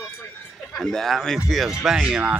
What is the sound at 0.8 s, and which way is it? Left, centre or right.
Speech, centre.